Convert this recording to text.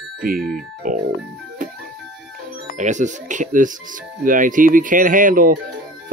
Speed bulb. I guess this TV can't handle.